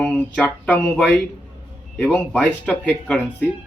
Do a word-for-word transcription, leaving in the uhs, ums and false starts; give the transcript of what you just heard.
চারটা মোবাইল এবং বাইশটা ফেক কারেন্সি।